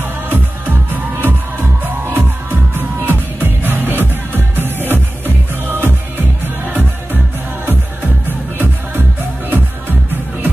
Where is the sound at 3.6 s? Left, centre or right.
Right.